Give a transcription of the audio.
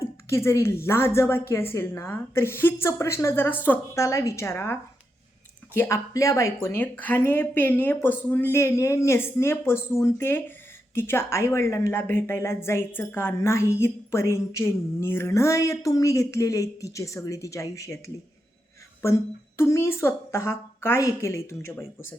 इतकी जरी लाजबाकी असेल ना, तर हीच प्रश्न जरा स्वतःला विचारा की आपल्या बायकोने खाणे पिणेपासून, लेणे नेसणेपासून ते तिच्या आईवडिलांना भेटायला जायचं का नाही इथपर्यंतचे निर्णय तुम्ही घेतलेले आहेत तिचे सगळे तिच्या आयुष्यातले. पण तुम्ही स्वतः काय केलं आहे तुमच्या बायकोसाठी?